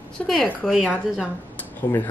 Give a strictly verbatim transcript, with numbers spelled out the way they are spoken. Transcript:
这个也可以啊，这张。后面。